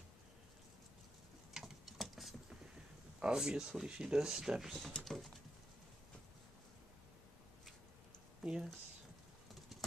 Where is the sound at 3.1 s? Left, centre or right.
Centre.